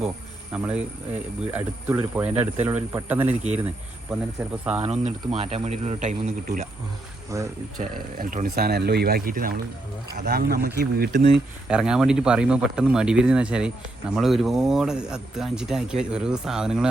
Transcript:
നമ്മൾ അടുത്തുള്ളൊരു പുഴേന്റെ അടുത്തുള്ളൊരു പെട്ടെന്ന് തന്നെ ഇത് കയറുന്നത്. അപ്പോൾ അന്നേരം ചിലപ്പോൾ സാധനം ഒന്നും എടുത്ത് മാറ്റാൻ വേണ്ടിയിട്ടുള്ള ടൈമൊന്നും കിട്ടൂല. അപ്പോൾ ഇലക്ട്രോണിക് സാധനം എല്ലാം ഒഴിവാക്കിയിട്ട് നമ്മൾ അതാണ് നമുക്ക് ഈ വീട്ടിൽ നിന്ന് ഇറങ്ങാൻ വേണ്ടിയിട്ട് പറയുമ്പോൾ പെട്ടെന്ന് മടി വരുന്നതെന്ന് വെച്ചാൽ നമ്മൾ ഒരുപാട് അധ്വാനിച്ചിട്ടാക്കി ഓരോ സാധനങ്ങൾ.